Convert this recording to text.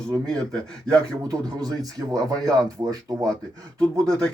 Розумієте, як йому тут грузинський варіант влаштувати? Тут буде.